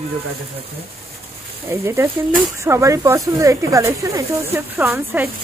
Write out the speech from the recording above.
এই যেটা কিন্তু সবারই পছন্দের একটি কালেকশন। এটা হচ্ছে ফ্রন্ট সাইড।